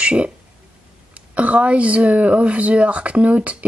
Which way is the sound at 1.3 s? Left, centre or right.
Right.